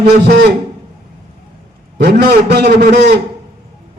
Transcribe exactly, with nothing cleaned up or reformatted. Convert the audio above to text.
చేసి ఎన్నో ఇబ్బందులు పడి.